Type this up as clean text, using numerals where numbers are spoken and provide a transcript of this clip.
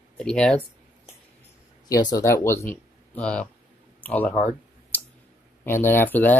that he has. Yeah, so that wasn't all that hard. And then after that,